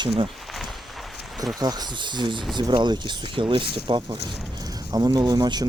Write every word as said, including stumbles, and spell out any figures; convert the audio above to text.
На краках зібрали якісь сухе листя, папороть. А минулої ночі.